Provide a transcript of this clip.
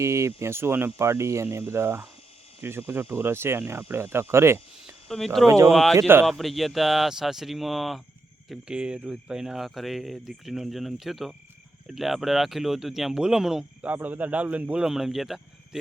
ભેંસો અને પાડી અને બધા જોઈ શકો છો ઢોર છે અને આપણે હતા ઘરે. તો મિત્રો, આજે તો આપણે ગયા હતા સાસરીમાં, કેમ કે રોહિતભાઈના ઘરે દીકરીનો જન્મ થયો હતો, એટલે આપણે રાખેલું હતું ત્યાં બોલમણું. તો આપણે બધા ડાલ લઈને બોલમણું એમ ગયા હતા.